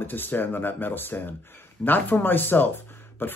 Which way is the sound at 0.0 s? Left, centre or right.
Left.